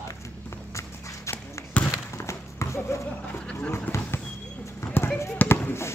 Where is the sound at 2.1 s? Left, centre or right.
Left.